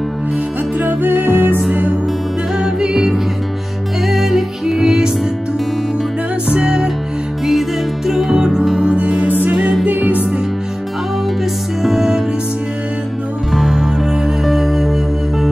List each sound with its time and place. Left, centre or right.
0.7 s music: right
2.6 s music: centre
6.5 s music: centre
8.1 s music: centre
8.8 s music: right
9.8 s music: right
11.8 s music: centre
13.5 s music: centre